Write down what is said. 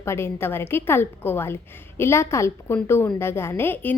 పడేంత వరకు కలుపుకోవాలి. ఇలా కలుపుకుంటూ ఉండగానే.